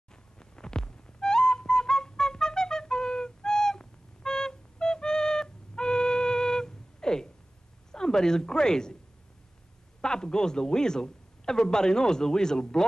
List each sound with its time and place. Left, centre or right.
0.1 s music: centre
7.9 s a woman's voice: centre
10.0 s a man's voice: centre